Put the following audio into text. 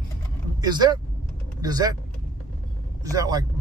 Is that like